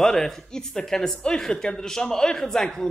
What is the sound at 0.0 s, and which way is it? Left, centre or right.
A man's voice, centre.